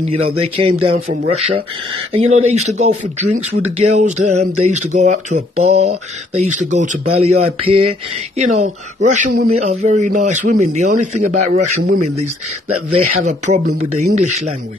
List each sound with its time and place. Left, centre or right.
0.0 s a man's voice: right